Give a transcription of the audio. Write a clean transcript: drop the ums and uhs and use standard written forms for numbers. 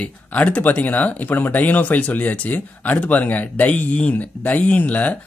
அடுத்து பார்த்தீங்கன்னா இப்போ நம்ம டைனோஃபைல் சொல்லியாச்சு. அடுத்து பாருங்க டையீன். டையீன்ல